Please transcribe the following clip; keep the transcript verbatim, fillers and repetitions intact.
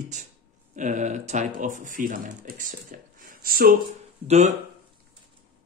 Uh, type of filament, et cetera. So the